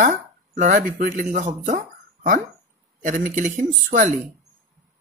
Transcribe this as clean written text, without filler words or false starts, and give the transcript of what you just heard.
ল'ৰাৰ বিপৰীত লিংগ শব্দ হ'ল, ইয়াত আমি কি লিখিম? ছোৱালী।